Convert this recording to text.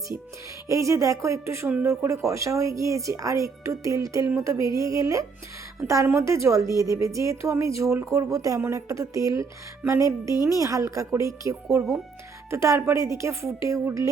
এই যে দেখো একটু সুন্দর করে কষা হয়ে গিয়েছে, আর একটু তেল তেল মতো বেরিয়ে গেলে তার মধ্যে জল দিয়ে দেবে। যেহেতু আমি ঝোল করব তেমন একটা তো তেল মানে দিইনি, হালকা করেই করব। তো তারপরে এদিকে ফুটে উঠলে।